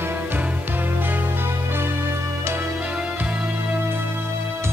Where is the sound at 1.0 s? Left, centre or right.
Right.